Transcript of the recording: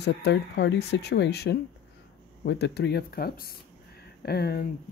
A third party situation with the Three of Cups, and